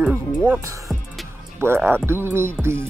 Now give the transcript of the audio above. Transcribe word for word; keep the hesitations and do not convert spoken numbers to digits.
What? But I do need the.